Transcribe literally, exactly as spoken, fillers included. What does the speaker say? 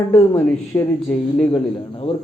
മനുഷ്യർ ജയിലുകളിലാണ്. അവർ.